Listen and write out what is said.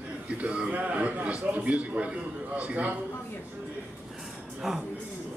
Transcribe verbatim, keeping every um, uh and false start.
Get the, uh, the, the music ready. C D. Oh.